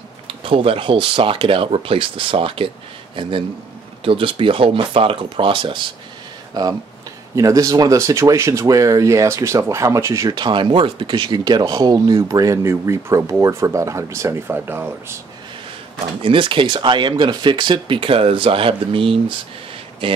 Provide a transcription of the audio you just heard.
Pull that whole socket out, replace the socket, and then there'll just be a whole methodical process. You know, this is one of those situations where you ask yourself, well, how much is your time worth? Because you can get a whole new, brand new repro board for about $175. In this case, I am going to fix it because I have the means.